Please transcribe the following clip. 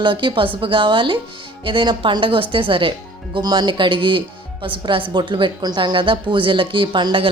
పసుపు కావాలి. ఏదైనా పండగ వస్తే సరే గుమ్మాన్ని కడిగి పసుపు రాసి బొట్లు పెట్టుకుంటాం కదా పూజలకి, పండగ.